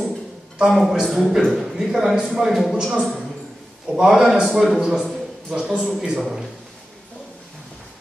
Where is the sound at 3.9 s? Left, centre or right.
Centre.